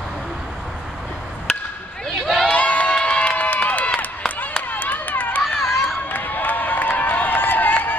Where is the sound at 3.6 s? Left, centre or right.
Left.